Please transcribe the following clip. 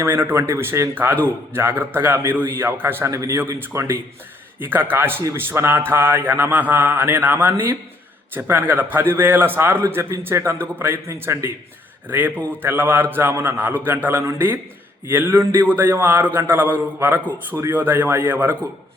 మైనటువంటి విషయం కాదు. జాగ్రత్తగా మీరు ఈ అవకాశాన్ని వినియోగించుకోండి. ఇక కాశీ విశ్వనాథాయ నమః అనే నామాన్ని చెప్పాను కదా, 10,000 సార్లు జపించేటందుకు ప్రయత్నించండి. రేపు తెల్లవారుజామున 4 గంటల నుండి ఎల్లుండి ఉదయం 6 గంటల వరకు, సూర్యోదయం అయ్యే వరకు.